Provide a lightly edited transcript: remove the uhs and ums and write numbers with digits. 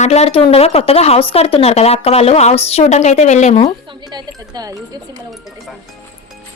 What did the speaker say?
మాట్లాడుతూ ఉండగా కొత్తగా హౌస్ కడుతున్నారు కదా అక్క వాళ్ళు, హౌస్ చూడడానికి అయితే వెళ్ళాము. కంప్లీట్ అయితే పెద్ద యూట్యూబ్ సింబల్ ఒకటి పెట్టేస్తాను.